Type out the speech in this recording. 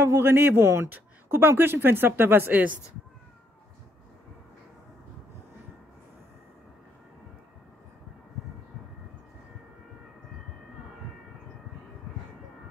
Wo René wohnt. Guck mal im Küchenfenster, ob da was ist.